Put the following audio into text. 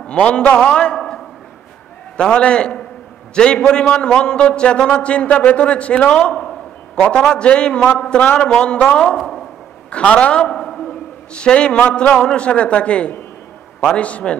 মন্দ হয়, তাহলে যেই পরিমাণ মন্দ চেতনা চিন্তা ভেতরে ছিল, কথাটা যেই মাত্রার মন্দ খারাপ, সেই মাত্রা অনুসারে তাকে পানিশমেন্ট।